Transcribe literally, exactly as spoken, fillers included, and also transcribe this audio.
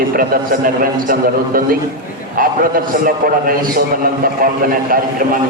ప్రదర్శన నిర్వహించడం జరుగుతుంది. ఆ ప్రదర్శనలో కూడా రైతు సోదరులంతా పాల్గొనే కార్యక్రమాన్ని.